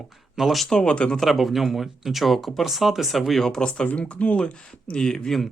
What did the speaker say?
налаштовувати, не треба в ньому нічого коперсатися, ви його просто вімкнули, і він.